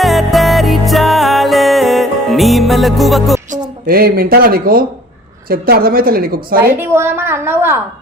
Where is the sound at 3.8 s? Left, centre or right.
Right.